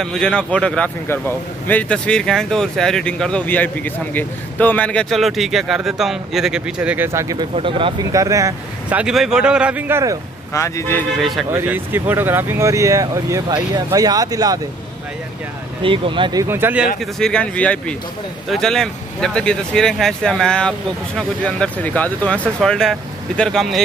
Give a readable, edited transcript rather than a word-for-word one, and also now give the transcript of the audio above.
मुझे ना फोटोग्राफिंग करवाओ, मेरी तस्वीर खींच दो और उसे एडिटिंग कर दो VIP किस्म की। तो मैंने कहा चलो ठीक है कर देता हूँ। ये देखे पीछे देखे साकिब भाई फोटोग्राफिंग कर रहे हैं। साकिब भाई फोटोग्राफिंग कर रहे हो? हाँ जी जी जी बेशक। और इसकी फोटोग्राफिंग हो रही है। और ये भाई है, भाई हाथ हिला दे। भाईजान क्या हाल है? ठीक हूँ मैं, ठीक हूँ। चलिए इसकी तस्वीर खींच VIP। तो चलें, जब तक ये तस्वीरें खींचते हैं मैं आपको कुछ ना कुछ अंदर से दिखा देता हूँ। SS world है, इधर का हमने।